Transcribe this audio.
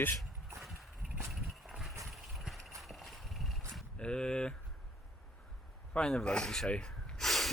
Fajny vlog dzisiaj.